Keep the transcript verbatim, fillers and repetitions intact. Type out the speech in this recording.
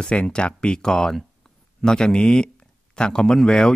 ปอร์เซ็นต์จากปีก่อน นอกจากนี้ทาง Commonwealth